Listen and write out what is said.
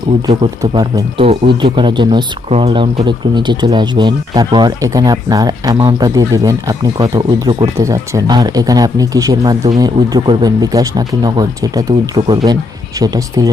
Withdraw করতে পারবেন। তো উইথড্র করার জন্য স্ক্রল ডাউন করে একটু নিচে চলে আসবেন। তারপর এখানে আপনার অ্যামাউন্টটা দিয়ে দিবেন, আপনি কত উইথড্র করতে চাচ্ছেন। আর এখানে আপনি কিসের মাধ্যমে উইথড্র করবেন, বিকাশ নাকি নগদ, যেটাতে উইথড্র করবেন সেটা সিলেক্ট।